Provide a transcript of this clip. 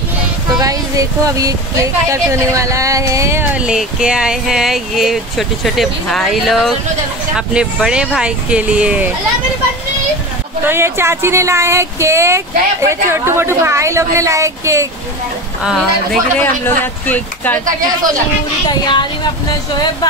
तो गाइस देखो अभी ये केक कट होने वाला है और लेके आए हैं ये छोटे छोटे भाई लोग अपने बड़े भाई के लिए। तो ये चाची ने लाए हैं केक, ये छोटू मोटू भाई लोग ने लाए केक। देख रहे हैं हम लोग यहाँ केक काट की पूरी तैयारी में अपना शोएब।